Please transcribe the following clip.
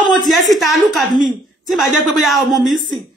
Ọmọ tiẹ̀ síta, look at me. Tí màá jẹ́ pé bóyá ọmọ mi ń sìn.